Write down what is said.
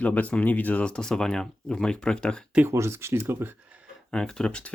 Obecną nie widzę zastosowania w moich projektach tych łożysk ślizgowych, które przed chwilą.